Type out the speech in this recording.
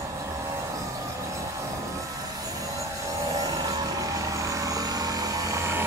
(no speech)